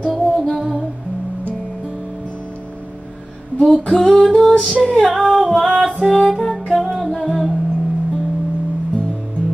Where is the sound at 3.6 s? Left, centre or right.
Centre.